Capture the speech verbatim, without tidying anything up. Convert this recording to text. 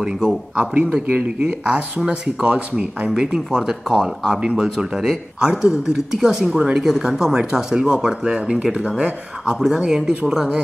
போறீங்கோ அப்படின்ற கேள்விக்கு as soon as he calls me, I am waiting for that call அப்படின்னு பதில் சொல்லிட்டாரு. அடுத்தது வந்து ரித்திகா சிங் கூட நடிக்கிறது கன்ஃபார்ம் ஆயிடுச்சா செல்வா படத்தில் அப்படின்னு கேட்டிருக்காங்க. அப்படிதாங்க என்கிட்ட சொல்கிறாங்க.